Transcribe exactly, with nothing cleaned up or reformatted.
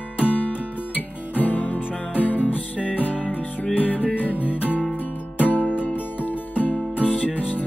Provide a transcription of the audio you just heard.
What I'm trying to say is really new. It's just.